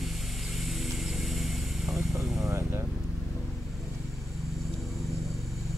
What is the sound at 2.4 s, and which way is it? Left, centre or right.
Vehicle, right.